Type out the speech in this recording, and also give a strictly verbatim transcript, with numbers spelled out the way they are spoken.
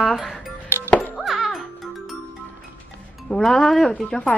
哇！無啦啦呢度跌咗塊。